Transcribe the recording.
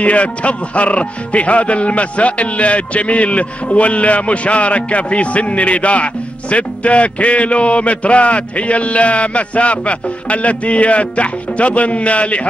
تظهر في هذا المساء الجميل والمشاركة في سن الإذاعة. 6 كيلومترات هي المسافة التي تحتضن.